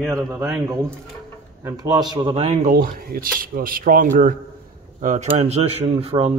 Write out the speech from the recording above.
At an angle, and plus with an angle it's a stronger transition from